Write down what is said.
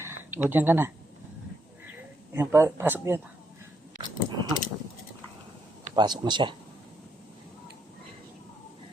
O, dyan ka na. Yan, pasok yan. Pasok na siya.